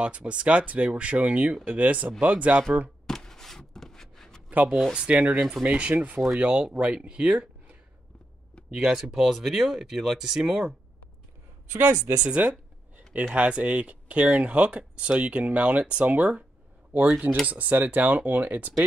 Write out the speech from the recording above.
With Scott. Today we're showing you this Bugzapper. Couple standard information for y'all right here. You guys can pause the video if you'd like to see more. So guys, this is it. It has a carrying hook so you can mount it somewhere, or you can just set it down on its base.